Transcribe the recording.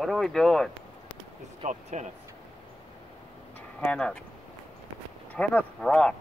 What are we doing? This is called tennis. Tennis. Tennis rock.